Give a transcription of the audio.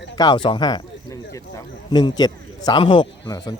925 1736 1736นะสน